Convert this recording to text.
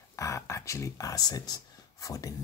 are actually assets for the